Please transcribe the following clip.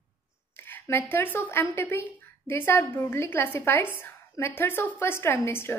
Methods of MTP, these are broadly classified. Methods of first trimester.